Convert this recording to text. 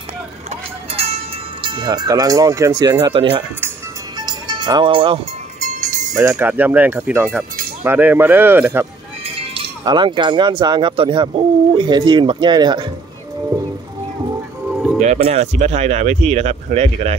นี่ฮะ กำลังลองเครื่องเสียงฮะตอนนี้ฮะ เอา เอา เอา บรรยากาศยามแลงครับพี่น้องครับ มาเด้อ มาเด้อนะครับ อลังการงานสร้างครับตอนนี้ฮะ โอ้ย เวทีเป็นบักใหญ่เลยฮะ เดี๋ยวป้านากับสิมาถ่ายหน้าเวทีนะครับ แรกดีก็ได้